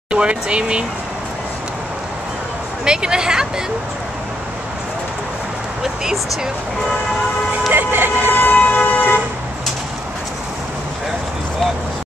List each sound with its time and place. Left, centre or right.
0.1 s speech: right
2.8 s speech: centre
7.7 s speech: right
8.3 s vehicle: left